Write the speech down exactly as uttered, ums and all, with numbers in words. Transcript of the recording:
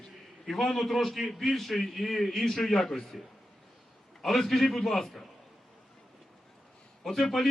Івану трошки більший і іншої якості. Але скажіть, будь ласка, оце.